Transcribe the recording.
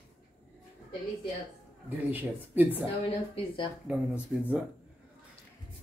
Delicious. Delicious pizza. Domino's pizza. Domino's pizza.